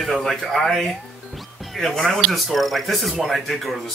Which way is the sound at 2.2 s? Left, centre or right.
Centre.